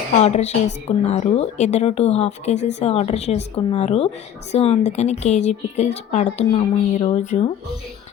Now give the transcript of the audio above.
Order చేసుకున్నారు. ఇద్దరు 2 half kgs order చేసుకున్నారు. సో అందుకని కేజీ పికిల్స్ పడుతున్నాము ఈరోజు.